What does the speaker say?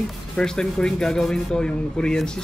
First time ko rin gagawin to, yung Korean.